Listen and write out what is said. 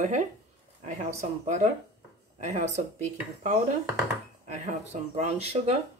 Here I have some butter, I have some baking powder, I have some brown sugar.